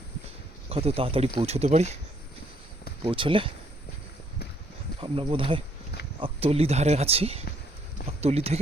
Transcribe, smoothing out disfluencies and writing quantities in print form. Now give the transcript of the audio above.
কত তাড়াতাড়ি পৌঁছতে পারি। পৌঁছলে আমরা বোধ হয় আকতলি ধারে আছি, আকতলি থেকে।